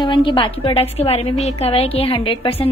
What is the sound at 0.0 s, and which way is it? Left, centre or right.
A woman's voice, centre.